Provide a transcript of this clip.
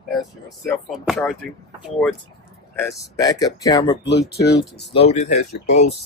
Has your cell phone charging port, has backup camera, Bluetooth, it's loaded, has your Bose.